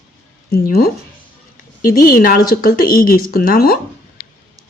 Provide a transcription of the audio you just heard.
New. ఇది ఈ 4 చుక్కలతో ఈ గీసుకుందాము.